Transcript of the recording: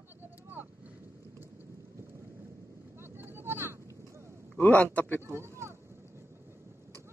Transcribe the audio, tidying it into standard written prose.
Antap iku.